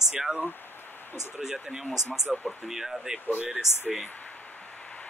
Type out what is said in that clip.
Nosotros ya teníamos más la oportunidad de poder.